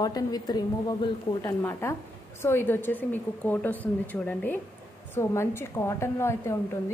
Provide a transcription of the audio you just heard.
Cotton with removable coat అనమాట. So ఇది వచ్చేసి మీకు కోట్ వస్తుంది చూడండి. సో మంచి కాటన్లో అయితే ఉంటుంది.